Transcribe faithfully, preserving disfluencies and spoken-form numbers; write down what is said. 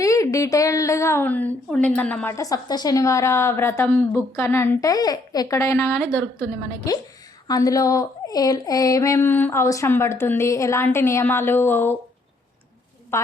డీటెయిల్డ్గా ఉం ఉండిందన్నమాట. సప్త శనివార వ్రతం బుక్ అని అంటే ఎక్కడైనా కానీ దొరుకుతుంది మనకి. అందులో ఏ ఏమేం అవసరం పడుతుంది, ఎలాంటి నియమాలు.